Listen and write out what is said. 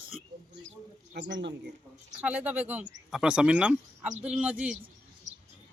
আপনার নাম কি? খালেদা বেগম। আপনার স্বামীর নাম? আব্দুল মজিদ।